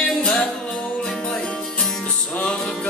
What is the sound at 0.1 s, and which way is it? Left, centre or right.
Music, centre.